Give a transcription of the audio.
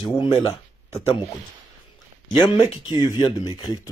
Wumela, tata mokonzi. Il y a un mec qui vient de m'écrire.